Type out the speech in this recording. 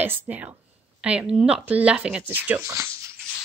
Snail. I am not laughing at this joke.